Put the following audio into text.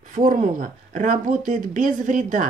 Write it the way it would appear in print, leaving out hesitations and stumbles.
Формула работает без вреда.